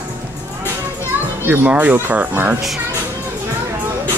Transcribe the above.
Your Mario Kart merch.